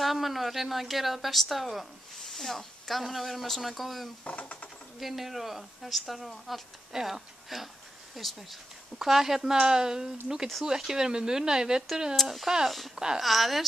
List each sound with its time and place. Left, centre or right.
0.0 s a woman's voice: centre
4.2 s speech: left
5.0 s a woman's voice: centre
13.2 s a woman's voice: centre